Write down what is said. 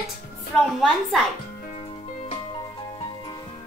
From one side.